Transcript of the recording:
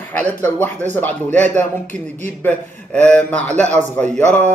حالات لو واحدة لسه بعد الولادة ممكن نجيب معلقه صغيرة.